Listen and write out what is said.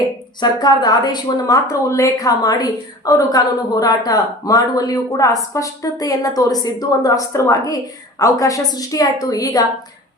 ಸರ್ಕಾರದ ಆದೇಶವನ್ನು ಮಾತ್ರ ಉಲ್ಲೇಖ ಮಾಡಿ ಅವರು ಕಾನೂನು ಹೋರಾಟ ಮಾಡುವಲ್ಲಿಯೂ ಕೂಡ ಅಸ್ಪಷ್ಟತೆಯನ್ನ ತೋರಿಸಿದ್ದು ಒಂದು ಅಸ್ತ್ರವಾಗಿ ಅವಕಾಶ ಸೃಷ್ಟಿಯಾಯಿತು. ಈಗ.